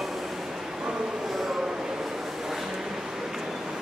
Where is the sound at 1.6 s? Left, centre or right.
Centre.